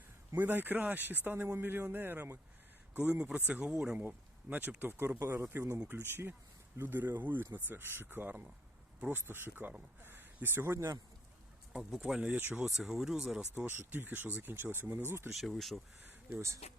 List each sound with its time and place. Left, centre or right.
0.3 s speech: right
2.9 s a man's voice: centre
3.9 s speech: right
11.7 s speech: centre
12.5 s speech: centre
13.7 s speech: right
15.3 s speech: centre
16.0 s a sound: right